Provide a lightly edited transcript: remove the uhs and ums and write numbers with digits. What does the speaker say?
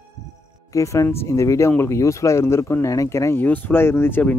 Okay friends, இந்த video உங்களுக்கு யூஸ்ஃபுல்லாக இருந்திருக்கும்னு நினைக்கிறேன். யூஸ்ஃபுல்லாக இருந்துச்சு அப்படின்னா.